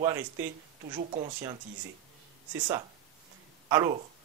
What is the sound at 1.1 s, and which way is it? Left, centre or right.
Speech, centre.